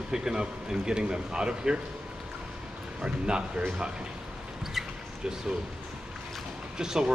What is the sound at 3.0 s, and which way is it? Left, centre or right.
Speech, right.